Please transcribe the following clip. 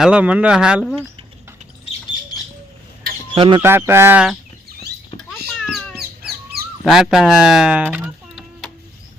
હાલો મંડો હાલ. સોનું ટાટા ટાટા.